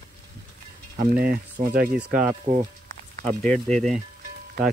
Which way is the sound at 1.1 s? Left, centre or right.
Right.